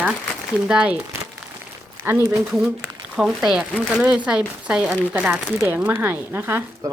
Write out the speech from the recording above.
กินได้ อันนี้เป็นถุงของแตกมันก็เลยใส่อันกระดาษสีแดงมาให้นะคะ